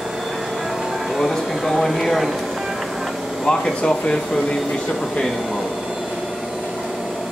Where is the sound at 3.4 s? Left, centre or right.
Centre.